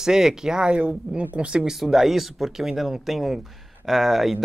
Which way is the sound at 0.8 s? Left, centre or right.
Right.